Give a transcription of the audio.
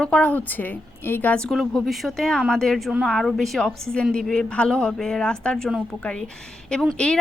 করা হচ্ছে। এই গাছগুলো ভবিষ্যতে আমাদের জন্য আরও বেশি অক্সিজেন দিবে, ভালো হবে, রাস্তার জন্য উপকারী। এবং এই।